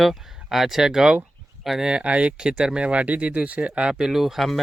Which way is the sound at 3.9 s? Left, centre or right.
Centre.